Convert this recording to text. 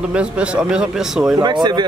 A mesma pessoa. Como é que você vê